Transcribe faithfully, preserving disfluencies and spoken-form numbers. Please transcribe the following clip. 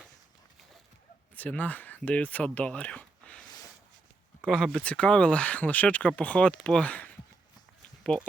Ціна дев'ятсот доларів. Кого би цікавило, лошичка поход по, по.